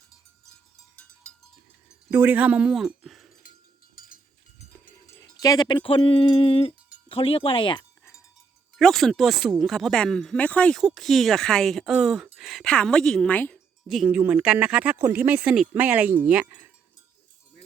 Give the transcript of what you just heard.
ดูดิค่ะมะม่วง แกจะเป็นคน เขาเรียกว่าอะไรอะ โลกส่วนตัวสูงค่ะพ่อแบมไม่ค่อยคุกคีกับใคร เออ ถามว่าหยิ่งไหมหยิ่งอยู่เหมือนกันนะคะ ถ้าคนที่ไม่สนิทไม่อะไรอย่างเงี้ย